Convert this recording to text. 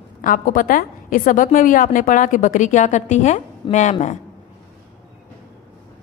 आपको पता है, इस सबक में भी आपने पढ़ा कि बकरी क्या करती है? मैं मैं।